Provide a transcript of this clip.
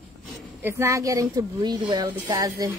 It's not getting to breathe well because the